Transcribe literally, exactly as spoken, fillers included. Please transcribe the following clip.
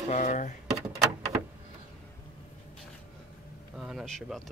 Bar. Uh, I'm not sure about the